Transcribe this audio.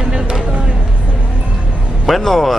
Bueno,